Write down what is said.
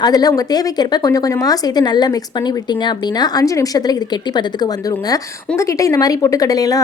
அதில் உங்கள் தேவைக்கேற்ப கொஞ்சம் கொஞ்சமாக சேர்த்து நல்லா மிக்ஸ் பண்ணி விட்டீங்க அப்படின்னா 5 நிமிஷத்தில் இது கெட்டி பதத்துக்கு வந்துருங்க. உங்ககிட்ட இந்த மாதிரி பொட்டுக்கடலையெல்லாம்